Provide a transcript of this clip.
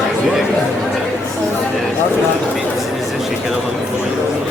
Evet. Bir izninizle şeker alalım.